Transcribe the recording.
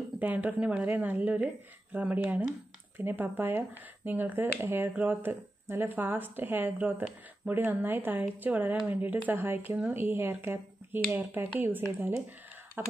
ഡാൻഡ്രഫിന് വളരെ നല്ലൊരു റെമഡിയാണ്. പിന്നെ പപ്പായ നിങ്ങൾക്ക് ഹെയർ ഗ്രോത്ത്, നല്ല fast hair growth, മുടി നന്നായി തഴച്ച് വളരാൻ വേണ്ടിയിട്ട് സഹായിക്കുന്നു ഈ hair pack use ചെയ്താൽ. അപ്പോൾ.